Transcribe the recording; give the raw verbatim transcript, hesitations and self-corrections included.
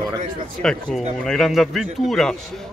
Ecco, una grande avventura.